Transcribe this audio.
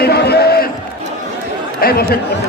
এই বসেন বসেন।